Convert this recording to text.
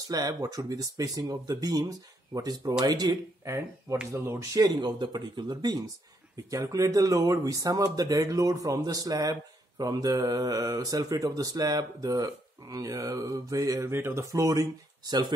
Slab, what should be the spacing of the beams, what is provided, and what is the load sharing of the particular beams. We calculate the load, we sum up the dead load from the slab, from the self weight of the slab, the weight of the flooring, self weight.